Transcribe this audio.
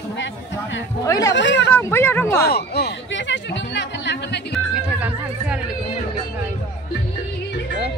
ओइलाय बैयाव दं, बैयाव दङ। मेथाइ जानो थांसै आरो लोगोफोर, मेथाइ।